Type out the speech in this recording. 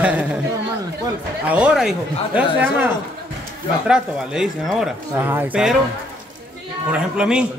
Ahora, hijo, eso se llama maltrato, ¿va? Le dicen ahora. Ajá, exacto. Pero, por ejemplo, a mí.